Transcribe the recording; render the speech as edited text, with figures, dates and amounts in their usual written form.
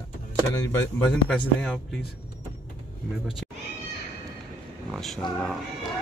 चलें जी भाईजान, पैसे दें आप प्लीज़, मेरे पास। माशाल्लाह।